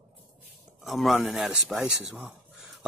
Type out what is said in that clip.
I'm running out of space as well.